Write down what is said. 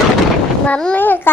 Mummy.